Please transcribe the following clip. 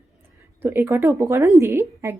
তো এই কটা উপকরণ দিয়ে।